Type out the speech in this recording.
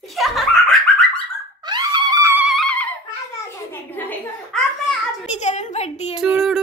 अब मैं अपनी चरण पड़ती है।